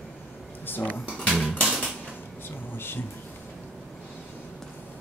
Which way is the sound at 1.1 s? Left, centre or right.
Centre.